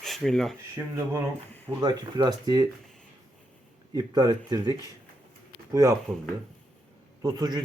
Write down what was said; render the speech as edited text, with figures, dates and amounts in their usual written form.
Bismillah. Şimdi bunun buradaki plastiği iptal ettirdik. Bu yapıldı. Tutucu.